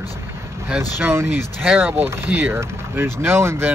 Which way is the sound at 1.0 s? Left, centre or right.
Right.